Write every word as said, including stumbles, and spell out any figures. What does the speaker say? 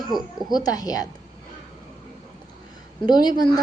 हो होत आहे आत. डोळे बंद.